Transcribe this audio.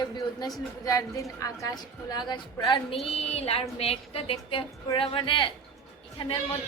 বিপদনাশিনী পূজার দিন আকাশ খোলা আকাশ পুরা নীল, আর মেঘটা দেখতে পুরো মানে এখানের মধ্যে।